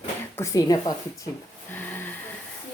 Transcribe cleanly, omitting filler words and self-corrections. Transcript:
Kusina pa, kitchen.